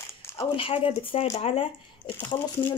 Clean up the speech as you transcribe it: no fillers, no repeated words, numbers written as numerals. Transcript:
أول حاجة بتساعد على التخلص من.